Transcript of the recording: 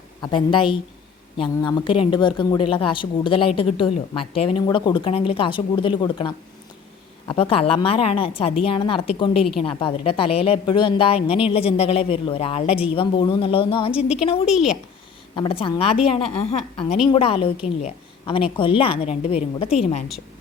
അപ്പോൾ എന്തായി? നമുക്ക് രണ്ടു പേർക്കും കൂടിയുള്ള കാശ് കൂടുതലായിട്ട് കിട്ടുമല്ലോ. മറ്റേവനും കൂടെ കൊടുക്കണമെങ്കിൽ കാശ് കൂടുതൽ കൊടുക്കണം. അപ്പോൾ കള്ളന്മാരാണ്, ചതിയാണ് നടത്തിക്കൊണ്ടിരിക്കുന്നത്. അപ്പോൾ അവരുടെ തലയിൽ എപ്പോഴും എന്താ ഇങ്ങനെയുള്ള ചിന്തകളെ വരുള്ളൂ. ഒരാളുടെ ജീവൻ പോണു എന്നുള്ളതൊന്നും അവൻ ചിന്തിക്കണ കൂടിയില്ല. നമ്മുടെ ചങ്ങാതിയാണ്, ആഹാ അങ്ങനെയും കൂടെ ആലോചിക്കണില്ല. അവനെ കൊല്ലാന്ന് രണ്ടുപേരും കൂടെ തീരുമാനിച്ചു.